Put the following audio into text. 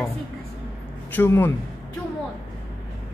다시. 주문. 주문.